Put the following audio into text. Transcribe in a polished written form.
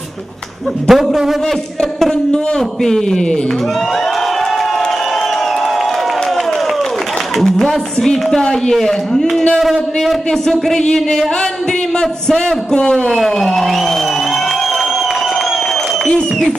Доброго вечора, Тернопіль! Вас вітає народний артист України Андрій Мацевко! І